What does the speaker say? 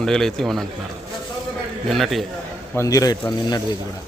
2000 అయితే ఇవ్వని అంటున్నారు. నిన్నటి 1081 నిన్నటిది ఇది కూడా.